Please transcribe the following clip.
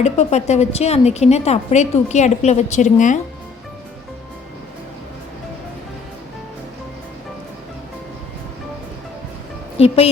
அடுப்பை பற்ற வச்சு அந்த கிண்ணத்தை அப்படியே தூக்கி அடுப்பில் வச்சுருங்க. இப்போ